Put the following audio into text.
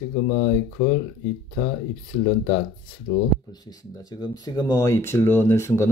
시그마 equal eta 입실론 dot으로 볼 수 있습니다. 지금 시그마와 입실론을 쓴 거는